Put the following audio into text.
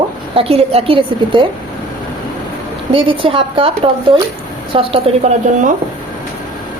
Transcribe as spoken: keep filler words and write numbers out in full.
একই একই রেসিপিতে। দিয়ে দিচ্ছি হাফ কাপ টক দই সসটা তৈরি করার জন্য।